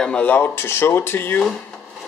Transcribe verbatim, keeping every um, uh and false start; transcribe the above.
I'm allowed to show it to you.